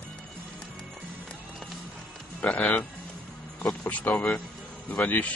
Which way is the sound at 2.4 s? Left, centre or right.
Centre.